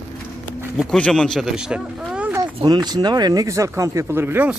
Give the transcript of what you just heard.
Bu kocaman çadır işte. Onu da Bunun içinde var ya ne güzel kamp yapılır biliyor musun?